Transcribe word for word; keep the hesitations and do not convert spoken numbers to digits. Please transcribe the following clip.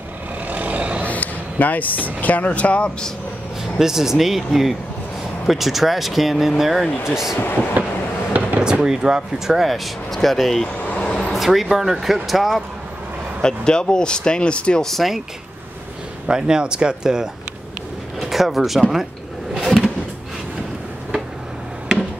Nice countertops. This is neat. You put your trash can in there and you just, that's where you drop your trash. It's got a three burner cooktop, a double stainless steel sink. Right now it's got the covers on it.